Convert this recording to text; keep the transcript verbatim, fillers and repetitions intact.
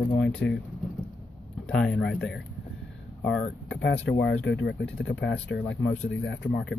We're going to tie in right there. Our capacitor wires go directly to the capacitor like most of these aftermarket.